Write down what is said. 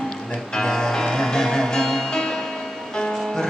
หนักหนา